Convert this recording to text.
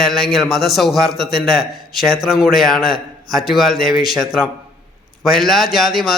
അല്ലെങ്കിൽ മതസൗഹാർദ്ദത്തിന്റെ ക്ഷേത്രം കൂടിയാണ് ആറ്റുകാൽ ദേവി ക്ഷേത്രം. അപ്പോൾ എല്ലാ ജാതി